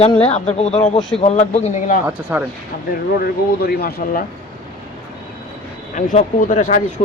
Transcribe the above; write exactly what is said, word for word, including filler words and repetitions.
জানলে আপনার কবুতর অবশ্যই ঘর লাগবো, কিন্তু এগুলা আচ্ছা ছাড়েন। আপনার রোডের কবুতরই মাশাল্লাহ। আমি সব কবুতরের সাজিশ।